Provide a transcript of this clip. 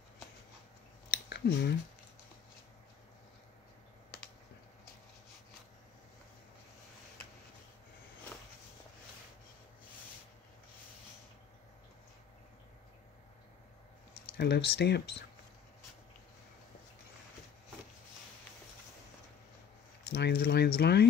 Come on. I love stamps. Lines, lines, lines.